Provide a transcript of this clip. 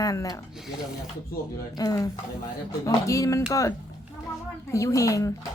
านแล้ว เรื่องเนี้ยซวบๆอยู่เลย เออ ใหม่ๆเริ่มตึง เมื่อกี้มันก็ หิวแหง